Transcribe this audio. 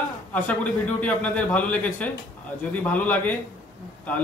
আশা করি ভিডিওটি আপনাদের ভালো লেগেছে। যদি ভালো লাগে তাহলে।